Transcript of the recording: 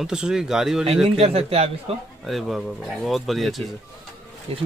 हम तो सोचे गाड़ी वाड़ी रखे होंगे। हैंगिंग कर सकते हैं आप इसको। अरे वाह वाह वाह, बहुत बढ़िया चीज़ है। इसमें।